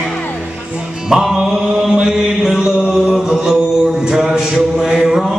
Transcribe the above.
Mama made me love the Lord and try to show me wrong.